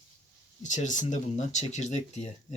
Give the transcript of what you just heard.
İçerisinde bulunan çekirdek diye.